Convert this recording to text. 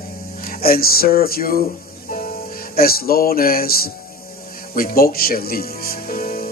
and serve you as long as we both shall live.